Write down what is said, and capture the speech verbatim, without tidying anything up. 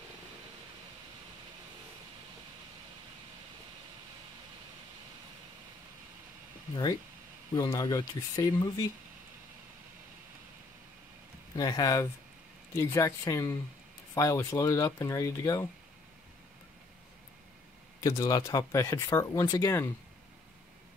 Alright, we will now go to save movie, and I have the exact same file is loaded up and ready to go. Give the laptop a head start once again.